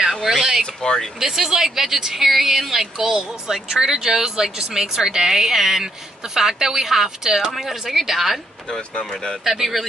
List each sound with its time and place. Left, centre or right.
0.0 s speech: centre
0.7 s speech: centre
1.2 s speech: centre
9.1 s speech: centre
9.4 s speech: centre